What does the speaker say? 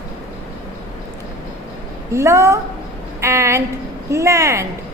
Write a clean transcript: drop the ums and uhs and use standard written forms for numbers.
L and land.